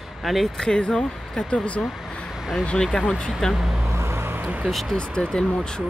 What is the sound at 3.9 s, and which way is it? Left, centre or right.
Vehicle, right.